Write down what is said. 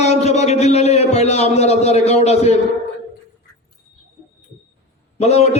आमसभा घेतलेली नाही, हे पहिला आमदाराचा रेकॉर्ड असेल. मला वाटतं.